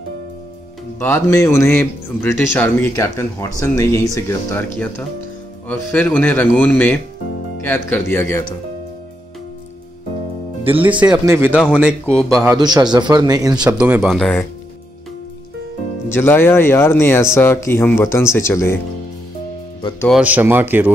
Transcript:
बाद में उन्हें ब्रिटिश आर्मी के कैप्टन हॉडसन ने यहीं से गिरफ्तार किया था और फिर उन्हें रंगून में कैद कर दिया गया था। दिल्ली से अपने विदा होने को बहादुर शाह ज़फ़र ने इन शब्दों में बांधा है। जलाया यार ने ऐसा कि हम वतन से चले, बतौर शमा के।